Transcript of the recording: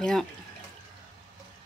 พี่น้อง